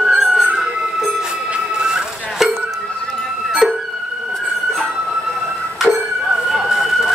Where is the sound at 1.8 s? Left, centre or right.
Centre.